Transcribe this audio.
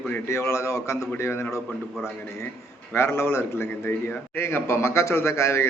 பண்ணிட்டு எவ்வளோ அழகாக உட்காந்தபடியே வந்து நடவு பண்ணிட்டு போகிறாங்கன்னு வேற லெவலில் இருக்குல்லங்க இந்த ஐடியா. ஏங்கப்பா மக்காச்சோளத்தை காய வைக்க.